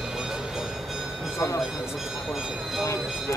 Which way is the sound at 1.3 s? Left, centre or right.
Left.